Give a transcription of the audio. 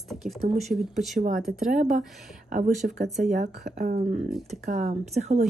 Тому що відпочивати треба, а вишивка — це як така психологічна.